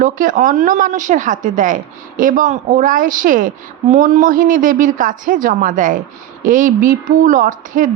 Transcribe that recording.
লোকে অন্য মানুষের হাতে দেয় এবং ওরা এসে মনমোহিনী দেবীর কাছে জমা দেয়। এই বিপুল অর্থের।